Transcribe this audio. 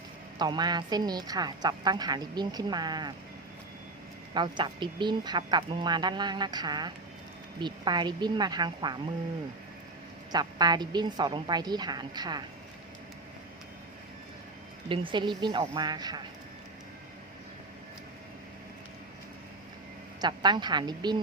ต่อมาเส้นนี้ค่ะ จับตั้งฐานริบบิ้นขึ้นมา เราจับริบบิ้นพับกลับลงมาด้านล่างนะคะ บิดปลายริบบิ้นมาทางขวามือ จับปลายริบบิ้นสอดลงไปที่ฐานค่ะ ดึงเส้นริบบิ้นออกมาค่ะ จับตั้งฐานริบบิ้น